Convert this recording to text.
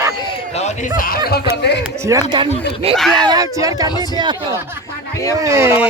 รางวัลที่สามครับตอนนี้ เฉือนกันนิดเดียวครับเฉือนกันนิดเดียว เตรียมอยู่รางวัล